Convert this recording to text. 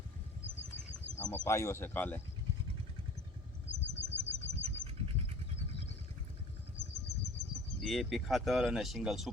આમાં પાયો છે કાલે. ડીએપી ખાતર અને સિંગલ.